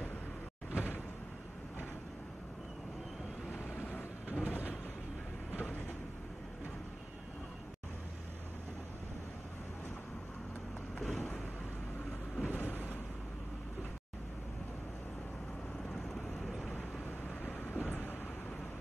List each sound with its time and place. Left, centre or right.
0.7 s door: left
3.8 s vehicle: left
11.0 s vehicle: centre
12.4 s boat: left
16.4 s vehicle: centre
17.6 s vehicle: left